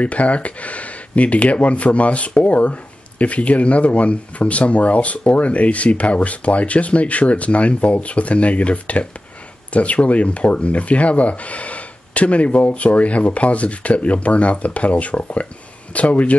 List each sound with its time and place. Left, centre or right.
0.0 s speech: left